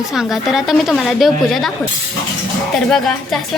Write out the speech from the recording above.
सांगा. तर आता मी तुम्हाला देवपूजा दाखवते. तर बघा, जास्वंद.